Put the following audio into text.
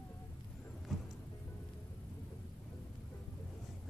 (no speech)